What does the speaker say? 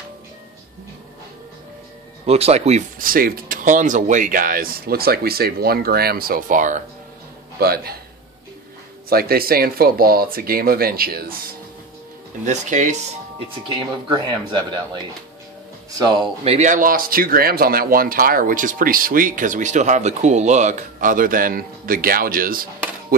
Looks like we've saved tons of weight, guys. Looks like we saved 1 gram so far. But it's like they say in football, it's a game of inches. In this case, it's a game of grams, evidently. So maybe I lost 2 grams on that one tire, which is pretty sweet because we still have the cool look other than the gouges.